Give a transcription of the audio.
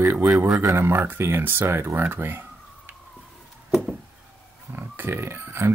We were going to mark the inside, weren't we? Okay, I'm